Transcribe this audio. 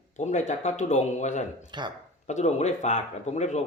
ผมได้จากพระธุดงค์ว่าซั่น ครับ พระธุดงค์ก็ได้ฝาก ผมก็เลยส่ง